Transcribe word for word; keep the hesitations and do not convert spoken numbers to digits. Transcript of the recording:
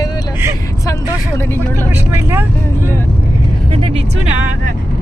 സന്തോഷമാണ് എനിക്കുള്ളത്. വിഷമമില്ല. എന്റെ നിച്ചുനാകെ.